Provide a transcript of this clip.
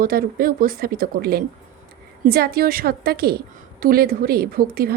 রূপে উপস্থাপিত করলেন। জাতীয় সত্তাকে তুলে ধরে ভক্তিভাবে।